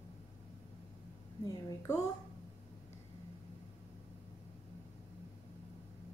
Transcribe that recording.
There we go.